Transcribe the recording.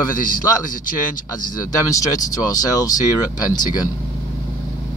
However, this is likely to change as is demonstrated to ourselves here at Pentagon.